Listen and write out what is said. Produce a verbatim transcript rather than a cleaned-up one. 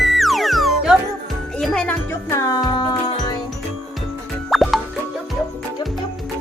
จุ๊บยิ้มให้น้องจุ๊บหน่อย จุ๊บจุ๊บจุ๊บจุ๊บจุ๊บ.